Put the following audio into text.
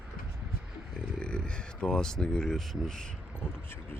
Doğasını görüyorsunuz. Oldukça güzel.